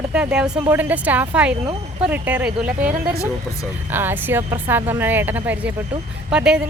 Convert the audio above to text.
ഇവിടുത്തെ ദേവസ്വം ബോർഡിന്റെ സ്റ്റാഫായിരുന്നു, ഇപ്പോൾ റിട്ടയർ ചെയ്തു അല്ലേ? പേരെന്തായിരുന്നു? ശിവപ്രസാദ്. ശിവപ്രസാദ് പറഞ്ഞ ഏട്ടനെ പരിചയപ്പെട്ടു. അപ്പോൾ അദ്ദേഹത്തിന്